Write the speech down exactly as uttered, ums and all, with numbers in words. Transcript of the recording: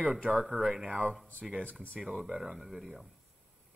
Go darker right now so you guys can see it a little better on the video.